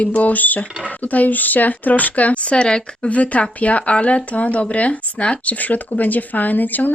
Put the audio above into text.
Boże. Tutaj już się troszkę serek wytapia, ale to dobry znak, że w środku będzie fajny. Ciągnę.